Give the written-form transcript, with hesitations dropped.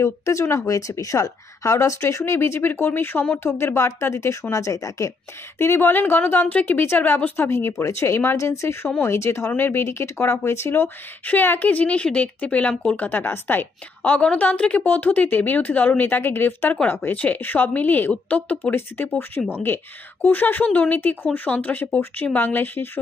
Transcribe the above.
উত্তেজনা হয়েছে বিশাল। হাওড়া স্টেশনে বিজেপির কর্মী সমর্থকদের বার্তা দিতে শোনা যায় তাকে। তিনি বলেন, গণতান্ত্রিক বিচার ব্যবস্থা ভেঙে পড়েছে। ইমার্জেন্সির সময় যে ধরনের ব্যারিকেড করা হয়েছিল সে একই জিনিস দেখতে পেলাম কলকাতার রাস্তায়। অগণতান্ত্রিক পদ্ধতিতে বিরোধী দলনেতাকে গ্রেফতার করা হয়েছে। সব মিলিয়ে উত্তপ্ত পরিস্থিতি পশ্চিমবঙ্গে। কুশাসন, দুর্নীতি, খুন, সন্ত্রাসে পশ্চিম বাংলায় শীর্ষ।